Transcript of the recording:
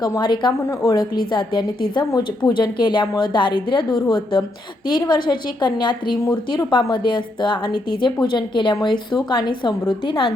कुमारिका म्हणून ओळखली जाते आणि तिचं पूजन केल्यामुळं दारिद्र्य दूर होतं. 3 वर्षाची कन्या त्रिमूर्ती रूपामध्ये असतं आणि तिचे पूजन केल्यामुळे सुख आणि समृद्धी.